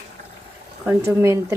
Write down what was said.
కొంచెం మెంతులు.